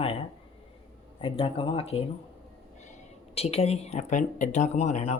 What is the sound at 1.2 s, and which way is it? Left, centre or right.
Speech, left.